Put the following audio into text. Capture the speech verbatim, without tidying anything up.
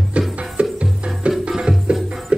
(no speech)